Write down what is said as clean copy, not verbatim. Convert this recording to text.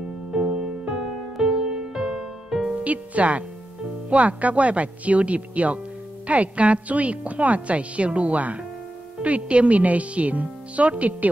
一节，我佮我的目睭立约，较会敢注意看在色女啊，对顶面的神所得著。